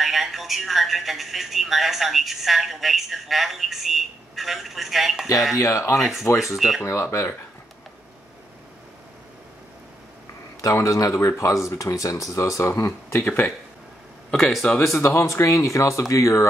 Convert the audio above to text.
Angle 250 miles on each side, a waste of wallowing sea, cloaked with dank. Yeah, the Onyx voice is definitely a lot better. That one doesn't have the weird pauses between sentences though, so take your pick. Okay, so this is the home screen. You can also view your